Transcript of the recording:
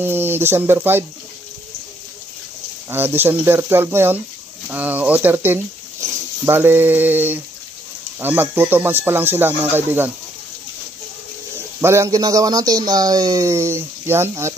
December 5. December 12 ngayon, o 13. Bale, mag 2 months pa lang sila mga kaibigan. Bale, ang ginagawa natin ay yan,